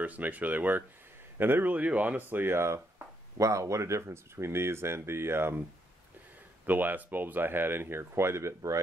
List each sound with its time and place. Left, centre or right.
0.0 s speech: right
3.3 s speech: right